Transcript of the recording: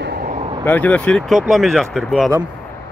Belki de firik toplamayacaktır bu adam.